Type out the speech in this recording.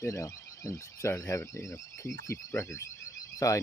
You know, and started having, you know, keep records. So I